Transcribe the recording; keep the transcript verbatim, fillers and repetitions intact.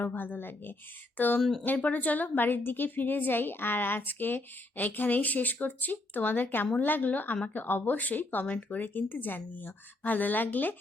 ভালো লাগে। তো এরপরে চলো বাড়ির দিকে ফিরে যাই। আর আজকে এখানেই শেষ করছি। তোমাদের কেমন লাগলো আমাকে অবশ্যই কমেন্ট করে কিন্তু জানিও। ভালো লাগলে।